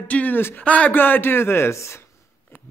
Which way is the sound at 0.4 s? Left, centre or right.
Left.